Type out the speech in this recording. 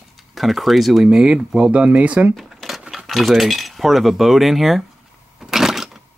Kind of crazily made. Well done, Mason. There's a part of a boat in here.